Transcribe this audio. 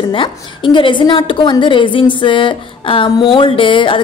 இருந்தேன். இங்கே ரெசின் ஆர்ட்டுக்கும் வந்து ரெசின்ஸு, மோல்டு,